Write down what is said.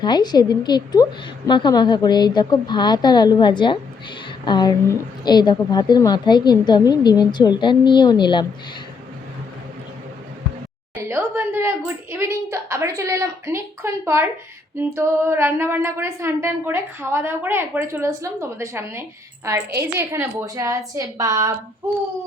খাই সেদিনকে একটু মাখা মাখা করে। এই দেখো ভাত আর আলু ভাজা, আর এই দেখো ভাতের মাথায় কিন্তু আমি ডিমের ঝোলটা নিয়েও নিলাম। হ্যালো বন্ধুরা, গুড ইভিনিং। তো আবার চলে এলাম অনেকক্ষণ পর। তো রান্না বান্না করে স্নান টান করে খাওয়া দাওয়া করে একবারে চলে আসলাম তোমাদের সামনে। আর এই যে এখানে বসে আছে বাবু।